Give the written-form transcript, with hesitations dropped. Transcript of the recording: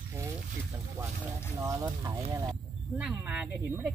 โอ้ติดตังกวาง รอรถไถอะไร นั่งมาก็เห็นไม่ได้